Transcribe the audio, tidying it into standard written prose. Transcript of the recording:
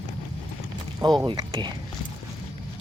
Okay.